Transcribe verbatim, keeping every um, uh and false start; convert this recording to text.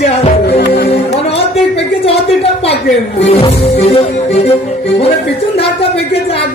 আছে, মানে অর্ধেক পেকেছে, অর্ধেকটা পাকে না, মানে পিছন ধারটা পেকেছে।